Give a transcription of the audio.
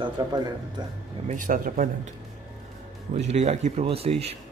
Tá atrapalhando, tá? Realmente está atrapalhando. Vou desligar aqui para vocês.